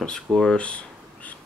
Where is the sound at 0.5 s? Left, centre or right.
Left.